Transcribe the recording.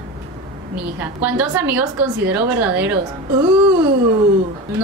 Mi hija. ¿Cuántos amigos considero verdaderos?